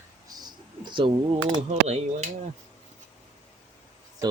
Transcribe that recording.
สูงเท่าไหร่วะ